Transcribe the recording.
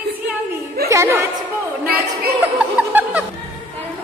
কেন? নাচবো নাচবো।